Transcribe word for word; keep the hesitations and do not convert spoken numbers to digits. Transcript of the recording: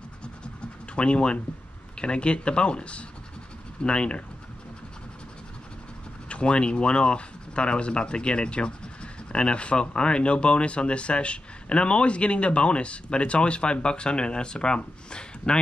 twenty-one. Can I get the bonus? Niner. twenty, one off. I thought I was about to get it, yo. And a four. All right, no bonus on this sesh. And I'm always getting the bonus, but it's always five bucks under. That's the problem. Nine.